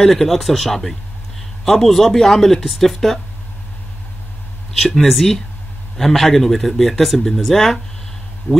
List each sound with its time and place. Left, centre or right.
0.0 s speech: centre
4.7 s speech: centre
8.5 s speech: left